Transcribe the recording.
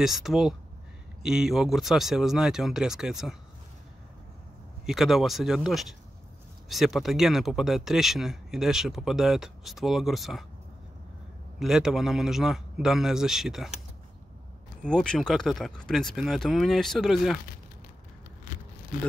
Здесь ствол, и у огурца, все вы знаете, он трескается. И когда у вас идет дождь, все патогены попадают в трещины и дальше попадают в ствол огурца. Для этого нам и нужна данная защита. В общем, как-то так. В принципе, на этом у меня и все, друзья. До